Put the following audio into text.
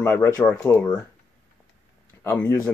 My RetroArch Clover. I'm using